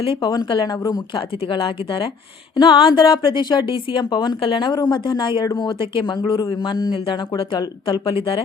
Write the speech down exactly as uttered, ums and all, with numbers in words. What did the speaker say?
ಪವನ್ ಕಲ್ಯಾಣ್ ಅವರು ಮುಖ್ಯ ಅತಿಥಿಗಳಾಗಿದ್ದಾರೆ. ಇನ್ನು ಆಂಧ್ರ ಪ್ರದೇಶ ಡಿಸಿಎಂ ಪವನ್ ಕಲ್ಯಾಣ್ ಅವರು ಮಧ್ಯಾಹ್ನ ಎರಡು ಮೂವತ್ತಕ್ಕೆ ಮಂಗಳೂರು ವಿಮಾನ ನಿಲ್ದಾಣ ಕೂಡ ತಲುಪಲಿದ್ದಾರೆ.